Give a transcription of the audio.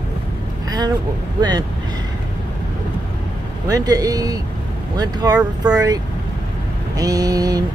I went to eat, went to Harbor Freight, and